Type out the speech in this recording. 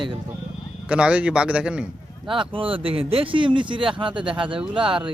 গেল তো। কেন, আগে কি বাঘ দেখেননি? না না, কোনো দেখি দেখছি এমনি চিড়িয়াখানাতে দেখা যায় ওগুলো আর।